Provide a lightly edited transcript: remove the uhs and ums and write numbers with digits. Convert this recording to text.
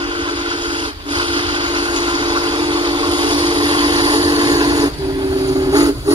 (no speech)